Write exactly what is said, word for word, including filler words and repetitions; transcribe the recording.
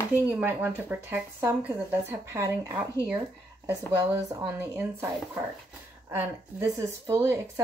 Thing you might want to protect some because it does have padding out here as well as on the inside part. And this is fully accessible.